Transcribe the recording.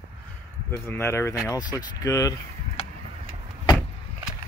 Other than that, everything else looks good.